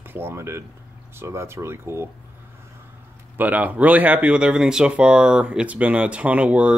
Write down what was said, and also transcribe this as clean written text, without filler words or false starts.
Plummeted. So that's really cool. But really happy with everything so far. It's been a ton of work.